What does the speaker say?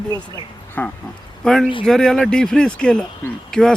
दिवस राहील. हां हां पण जर याला डिफ्रीज केलं किंवा